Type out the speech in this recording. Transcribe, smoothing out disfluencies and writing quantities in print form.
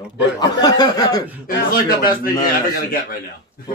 But it's like the best thing you're ever gonna get right now.